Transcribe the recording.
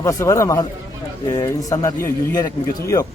Arabası var ama insanlar diyor yürüyerek mi götürüyor? Yok.